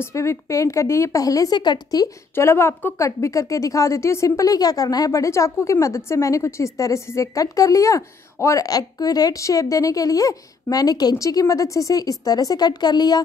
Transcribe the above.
उस पर भी पेंट कर दिया। ये पहले से कट थी, चलो अब आपको कट भी करके दिखा देती हूँ। सिंपली क्या करना है, बड़े चाकू की मदद से मैंने कुछ इस तरह से इसे कट कर लिया और एक्यूरेट शेप देने के लिए मैंने कैंची की मदद से इसे इस तरह से कट कर लिया।